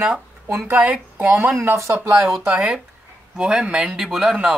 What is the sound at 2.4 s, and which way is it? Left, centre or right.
Speech, centre.